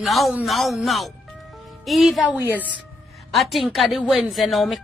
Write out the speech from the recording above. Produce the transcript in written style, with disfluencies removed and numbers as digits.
No, no, no. Either ways, I think a di Wednesday now mi